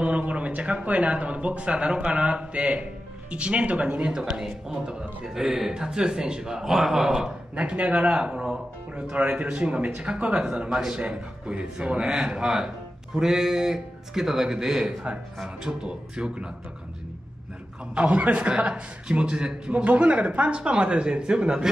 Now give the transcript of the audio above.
供の頃めっちゃかっこいいなと思って、ボクサーなろうかなって1年とか2年とかに思ったことあって、辰吉選手が泣きながらこれを取られてるシーンがめっちゃかっこよかったです。負けて。かっこいいですよね。はい。これつけただけで、ちょっと強くなった感じになるかもしれない。あ、ほんまですか。はい、気持ちで。もう僕の中でパンチパーマ当てた時点で強くなってる。